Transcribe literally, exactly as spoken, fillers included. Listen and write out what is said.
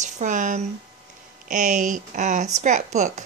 From a uh, scrapbook.